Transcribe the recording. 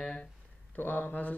तो आप हासिल।